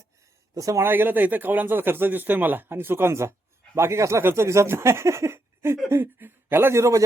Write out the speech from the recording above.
तसं म्हणायला गेलं तर इथं कौलांचा खर्च दिसतोय मला आणि चुकांचा, बाकी कसला खर्च दिसत नाही. ह्याला झिरो बजेट.